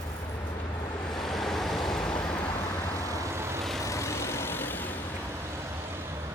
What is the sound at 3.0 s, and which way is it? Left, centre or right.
Vehicle, right.